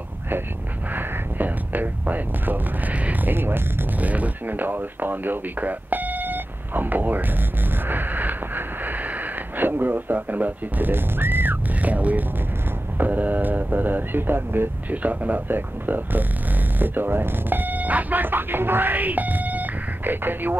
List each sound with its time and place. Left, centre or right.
0.9 s a sound: right
3.3 s speech: right
4.0 s speech: right
7.9 s a sound: right
9.6 s speech: right
11.8 s speech: right
15.0 s speech: right